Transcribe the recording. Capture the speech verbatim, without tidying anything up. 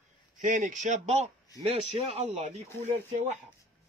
ثانيك شابه ما شاء الله، les couleurs تاعها.